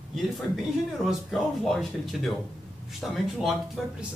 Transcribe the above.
E ele foi bem generoso, porque olha os logs que ele te deu. Justamente o log que tu vai precisar.